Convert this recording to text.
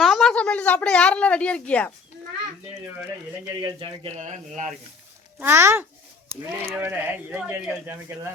மாமா சமையல் சாப்பிட யாரெல்லாம் ரெடியா இருக்கியா? பிள்ளைகளை விட இளைஞர்கள் சமைக்கிறதா நல்லா இருக்கும். ஆ. பிள்ளைகளை விட இளைஞர்கள் சமைக்கிறதா.